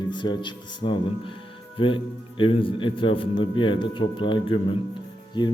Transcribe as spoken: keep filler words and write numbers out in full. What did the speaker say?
Bilgisayar çıktısını alın ve evinizin etrafında bir yerde toprağa gömün. yirmi.